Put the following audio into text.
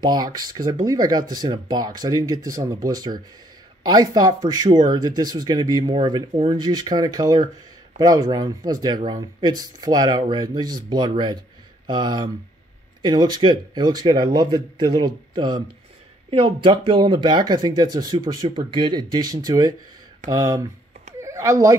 Box, because I believe I got this in a box. I didn't get this on the blister. I thought for sure that this was going to be more of an orangish kind of color, but I was wrong. I was dead wrong. It's flat out red. It's just blood red. And it looks good. It looks good. I love the little, you know, duckbill on the back. I think that's a super, super good addition to it. I like